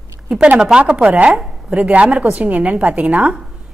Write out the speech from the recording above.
இப்போ நம்ம பார்க்க போகிற ஒரு கிராமர் கொஸ்டின் என்னன்னு பார்த்தீங்கன்னா,